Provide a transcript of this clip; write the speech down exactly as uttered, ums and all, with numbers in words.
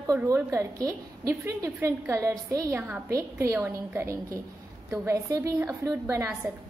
को रोल करके different different colour से यहाँ पे क्रेयोनिंग करेंगे। तो वैसे भी फ्लूट बना सकते।